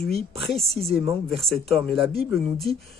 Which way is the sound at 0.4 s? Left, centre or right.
Centre.